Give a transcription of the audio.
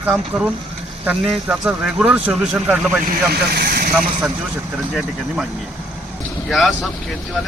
काम करून त्यांनी त्याचं रेग्युलर सोल्युशन काढलं पाहिजे, ही आमच्या ग्रामस्थांची व शेतकऱ्यांची या ठिकाणी मागणी आहे. या सब खेतीवाले.